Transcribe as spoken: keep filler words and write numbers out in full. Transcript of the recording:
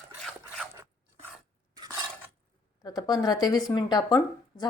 तर आता पंधरा ते वीस मिनटं आपण.